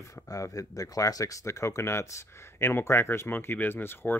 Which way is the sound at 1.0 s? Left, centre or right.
Left.